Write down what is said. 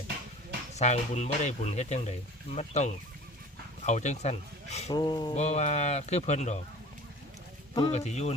สร้างบุญบ่ได้บุญเฮ็ดจังไดมันต้องเอาจังซั่น โอ้ บ่ว่าคือเพิ่นดอก ปู่ก็สิอยู่